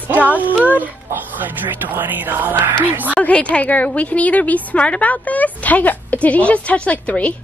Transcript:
Dog food? $120. Wait, what? Okay, Tiger, we can either be smart about this. Tiger, did he just touch like three?